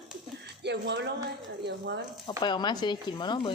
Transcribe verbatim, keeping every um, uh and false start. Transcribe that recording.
เอียงหัวมันลงเลยเออเอียงหัวมัน เอาไปออกมาสิได้กินบ่เนาะเบิ่ง